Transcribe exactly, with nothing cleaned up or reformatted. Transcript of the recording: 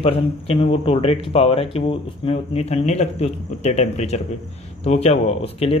Person के में वो टॉलरेट की पावर है कि वो उसमें उतनी ठंड नहीं लगती उतने टेम्परेचर पे, तो वो क्या हुआ उसके लिए।